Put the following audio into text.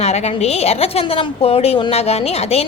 అరగండి. ఎర్రచందనం పొడి ఉన్నా కానీ అదే.